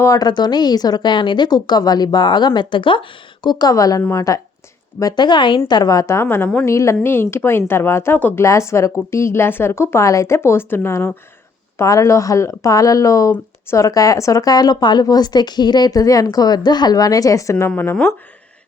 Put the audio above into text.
వాటర్తోనే ఈ సొరకాయ అనేది కుక్ అవ్వాలి, బాగా మెత్తగా కుక్ అవ్వాలన్నమాట. మెత్తగా అయిన తర్వాత మనము నీళ్ళన్నీ ఇంకిపోయిన తర్వాత ఒక గ్లాస్ వరకు, టీ గ్లాస్ వరకు పాలైతే పోస్తున్నాను. పాలల్లో సొరకాయలో పాలు పోస్తే ఖీర్ అవుతుంది అనుకోవద్దు, హల్వానే చేస్తున్నాం మనము.